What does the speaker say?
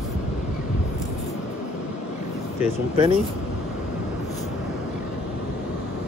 Que es un penny.